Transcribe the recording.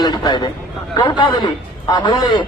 ನಡೀತಾ ಇದೆ. ಕೌಟಾದಲ್ಲಿ ಆ ಮಹಿಳೆ.